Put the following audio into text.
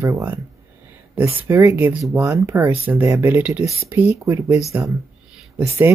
Everyone. The Spirit gives one person the ability to speak with wisdom. The same